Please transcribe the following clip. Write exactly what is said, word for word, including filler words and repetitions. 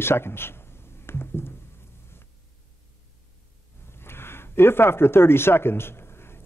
Seconds. If after thirty seconds